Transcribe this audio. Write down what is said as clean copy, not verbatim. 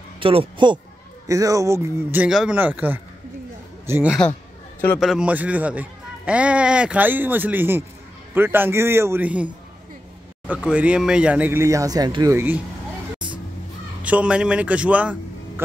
चलो हो, इसे वो झींगा भी बना रखा है, झींगा। चलो पहले मछली दिखा दे। ए खाई हुई मछली पूरी टांगी हुई है पूरी। एक्वेरियम में जाने के लिए यहाँ से एंट्री होएगी। सो मैंने कछुआ।